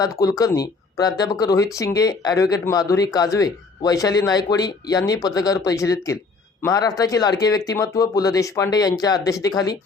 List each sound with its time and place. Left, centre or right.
0.0 s speech: centre